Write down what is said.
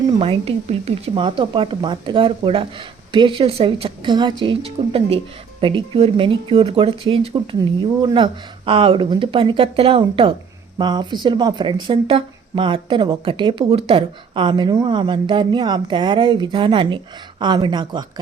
మా ఇంటికి పిలిపించి మాతో పాటు మా అత్తగారు కూడా ఫేషియల్స్ అవి చక్కగా చేయించుకుంటుంది. పెడిక్యూర్ మెనిక్యూర్ కూడా చేయించుకుంటుంది. నీవు ఉన్నావు, ఆవిడ ముందు పనికత్తలా ఉంటావు. మా ఆఫీసులో మా ఫ్రెండ్స్ అంతా మా అత్తను ఒక్కటే పొగుడతారు. ఆమెను, ఆమె అందాన్ని, ఆమె తయారయ్యే విధానాన్ని. ఆమె నాకు అక్క.